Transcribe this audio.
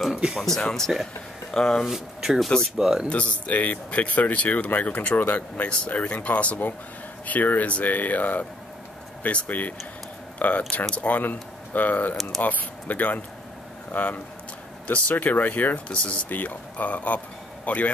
Fun sounds. Yeah. Trigger push button. This is a PIC32, the microcontroller that makes everything possible. Here is a basically turns on and off the gun. This circuit right here, this is the op audio.